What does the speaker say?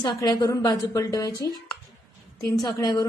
साखळ्या करून बाजू पलटवायची, 3 साखळ्या करून.